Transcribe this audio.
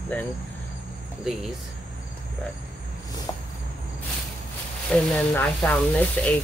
than these. And then I found this